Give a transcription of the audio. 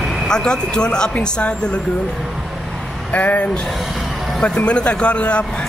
I got the drone up inside the lagoon, but the minute I got it up,